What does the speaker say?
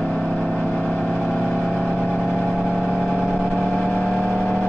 (no speech)